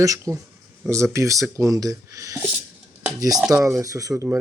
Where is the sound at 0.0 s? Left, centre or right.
Right.